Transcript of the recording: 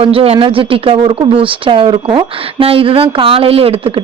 கொஞ்சம் எனர்ஜெட்டிக்காகவும் இருக்கும், பூஸ்டாகவும் இருக்கும். நான் இதுதான் காலையில் எடுத்துக்கிட்டேன்.